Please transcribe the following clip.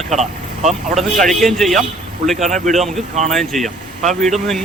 കട. അപ്പം അവിടെ നിന്ന് കഴിക്കുകയും ചെയ്യാം, പുള്ളിക്കാരന്റെ വീട് നമുക്ക് കാണുകയും ചെയ്യാം. അപ്പം ആ വീട്.